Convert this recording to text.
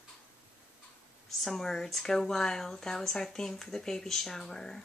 Some words, go wild. That was our theme for the baby shower.